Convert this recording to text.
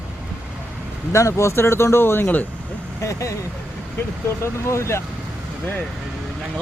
എന്താണ് പോസ്റ്റർ എടുത്തോണ്ട് പോവോ നിങ്ങൾ? എടുത്തോട്ടൊന്നും പോവില്ല. ഇത് ഞങ്ങൾ.